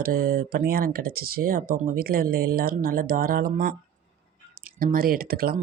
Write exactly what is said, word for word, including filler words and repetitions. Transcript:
ஒரு பணியாரம் கிடச்சிச்சு. அப்போ உங்கள் வீட்டில் உள்ள எல்லோரும் நல்லா தாராளமாக இந்த மாதிரி எடுத்துக்கலாம்.